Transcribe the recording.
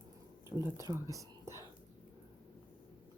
좀 더 들어가겠습니다.